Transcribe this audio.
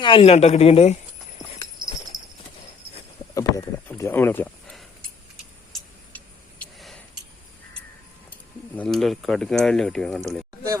അല്ലാട്ടോ കിട്ടിക്കണ്ടേ. നല്ലൊരു കടുങ്ങാലിനെ കിട്ടിയാണ് കണ്ടോളേ.